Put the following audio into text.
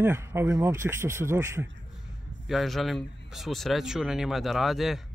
Ovi momci što su došli. Ja im želim svu sreću, na njima je da rade.